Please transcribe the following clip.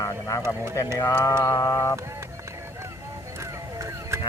สนามกับหมูเต้นดีครับ